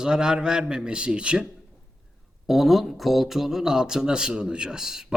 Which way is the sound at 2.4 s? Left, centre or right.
Centre.